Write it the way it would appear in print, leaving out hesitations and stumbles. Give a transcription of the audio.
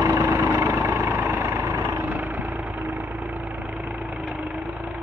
(no speech)